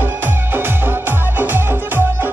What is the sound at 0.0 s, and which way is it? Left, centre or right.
Music, right.